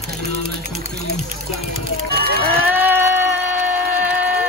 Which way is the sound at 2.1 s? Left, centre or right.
Right.